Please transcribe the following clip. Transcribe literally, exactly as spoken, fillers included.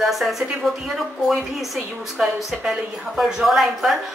Sensitive होती है, तो कोई भी इसे यूज़ करे उससे पहले यहाँ पर जॉ लाइन पर।